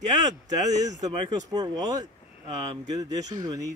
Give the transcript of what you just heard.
Yeah, that is the Microsport wallet. Good addition to an